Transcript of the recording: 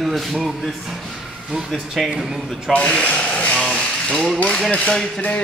Do is move this chain to move the trolley. So what we're going to show you today